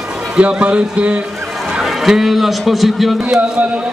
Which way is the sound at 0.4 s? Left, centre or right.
Right.